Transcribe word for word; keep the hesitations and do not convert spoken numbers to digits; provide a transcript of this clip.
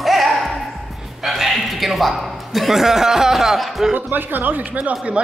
É. Fiquei no vácuo. Quanto mais canal, gente, melhor. Porque mais